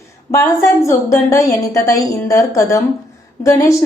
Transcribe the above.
Balasaheb Jogdand, यनिताताई Inder Kadam, Ganesh.